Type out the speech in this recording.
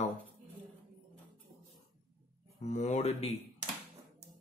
Mod D.